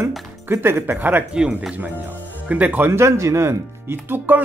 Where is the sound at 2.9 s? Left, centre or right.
Right.